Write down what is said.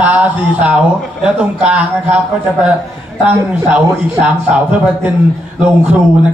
สี่เสาแล้วตรงกลางนะครับ ก็จะไปตั้งเสาอีก3เสาเพื่อไปเป็นโรงครูนะ